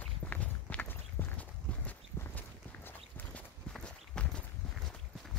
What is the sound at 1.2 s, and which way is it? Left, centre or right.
Walk, left.